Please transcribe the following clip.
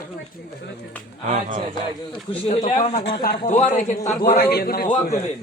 আচ্ছা, যাই হোক, খুশি হইলাম। দোয়া রেখে, তারপরে দোয়া করেন।